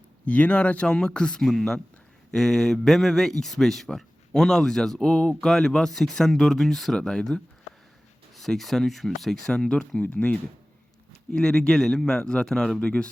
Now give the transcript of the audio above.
Yeni araç alma kısmından BMW X5 var. Onu alacağız. O galiba 84. sıradaydı. 83 mü 84 müydü neydi? İleri gelelim. Ben zaten arabada göster.